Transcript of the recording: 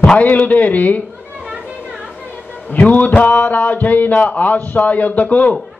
బయలుదేరి యూదారాజైన ఆసా యొద్దకు.